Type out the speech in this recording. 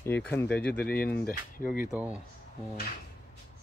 이 큰 대지들이 있는데 여기도.